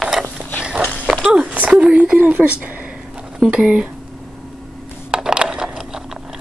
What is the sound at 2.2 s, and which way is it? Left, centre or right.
Speech, right.